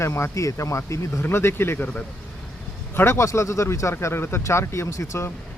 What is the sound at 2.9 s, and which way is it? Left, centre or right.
Speech, left.